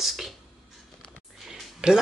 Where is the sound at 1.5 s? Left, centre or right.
Centre.